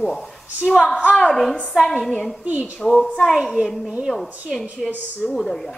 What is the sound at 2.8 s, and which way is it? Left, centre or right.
A child's voice, centre.